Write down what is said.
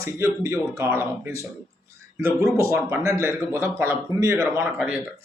செய்யக்கூடிய ஒரு காலம் அப்படின்னு சொல்லுவோம். இந்த குரு பகவான் 12ல் இருக்கும்போது தான் பல புண்ணியகரமான காரியங்கள்.